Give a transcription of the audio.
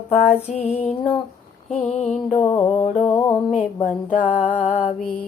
ભાજીનો હિંડોળો મેં બંધાવ્યો.